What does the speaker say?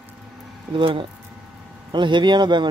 இது பாருங்கள், நல்லா ஹெவியான பேங்கிள்.